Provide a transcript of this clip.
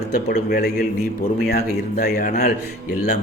வருத்தப்படும் வேளையில் நீ பொறுமையாக இருந்தாயானால் எல்லாம்.